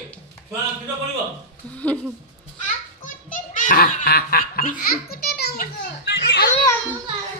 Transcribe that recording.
ଛୁଆ କ୍ଷୀର ପଡ଼ିବ।